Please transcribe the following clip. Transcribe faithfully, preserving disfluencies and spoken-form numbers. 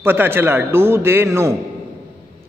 पता चला? Do they know?